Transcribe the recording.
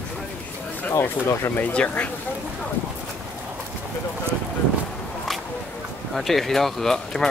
到处都是美景啊！这也是一条河，这边。